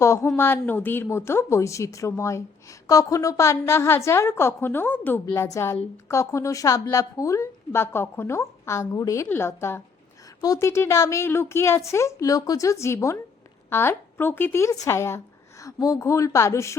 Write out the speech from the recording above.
বহমান নদীর মতো বৈচিত্র্যময়। কখনো পান্না হাজার, কখনো দুবলা জাল, কখনো শাপলা ফুল বা কখনো আঙুরের লতা। প্রতিটি নামেই লুকিয়ে আছে লোকজ জীবন আর প্রকৃতির ছায়া। মুঘল, পারস্য।